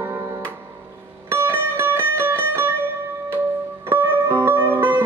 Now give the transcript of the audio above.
(no speech)